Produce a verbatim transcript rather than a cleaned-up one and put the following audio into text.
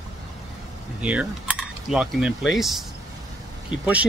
Here, locking in place. Keep pushing.